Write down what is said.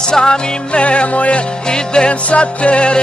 Sami memoje, idem sa tere.